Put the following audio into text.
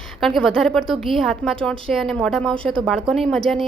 કારણ કે વધારે પડતું ઘી હાથમાં ચોંટશે અને મોઢામાં આવશે તો બાળકોને મજા નહીં.